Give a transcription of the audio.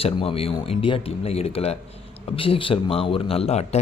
சர்மாவையும் India டீமில் எடுக்கலை. அபிஷேக் சர்மா ஒரு நல்ல அட்டாக்.